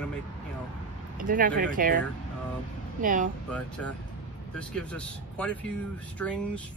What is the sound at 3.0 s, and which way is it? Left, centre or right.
Speech, right.